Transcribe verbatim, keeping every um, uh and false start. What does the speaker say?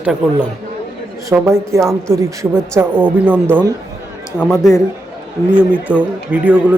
চেষ্টা করলাম। সবাইকে আন্তরিক শুভেচ্ছা ও অভিনন্দন। আমাদের নিয়মিত ভিডিওগুলো।